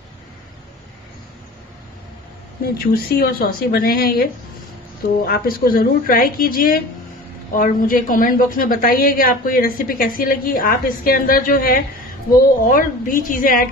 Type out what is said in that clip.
Juicy और saucy बने हैं ये, तो आप इसको ज़रूर ट्राई कीजिए और मुझे कमेंट बॉक्स में बताइए कि आपको ये रेसिपी कैसी लगी। आप इसके अंदर जो है वो और भी चीज़ें ऐड।